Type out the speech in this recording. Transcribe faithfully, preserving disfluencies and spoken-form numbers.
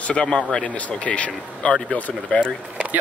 So they'll mount right in this location, already built into the battery? Yep.